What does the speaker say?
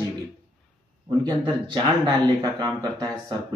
जीवित, उनके अंदर जान डालने का काम करता है।